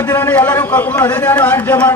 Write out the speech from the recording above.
ದಿನ ಎಲ್ಲರಿಗೂ ಕರ್ಕೊಂಡು ಅದೇ ದಿನ.